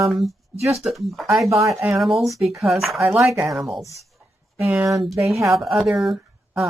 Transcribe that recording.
I bought animals because I like animals, and they have other